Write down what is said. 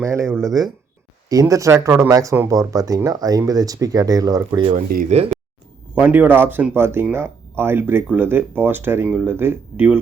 மேலே உள்ளது. இந்த டிராக்டரோட மேக்ஸிமம் பவர் பார்த்தீங்கன்னா 50 HP கேட்டகரியில் வரக்கூடிய வண்டி இது. வண்டியோட ஆப்ஷன் பார்த்தீங்கன்னா ஆயில் பிரேக் உள்ளது, பவர் ஸ்டேரிங் உள்ளது, டியூவல்.